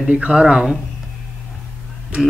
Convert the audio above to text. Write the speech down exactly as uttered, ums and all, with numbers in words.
दिखा रहा हूँ।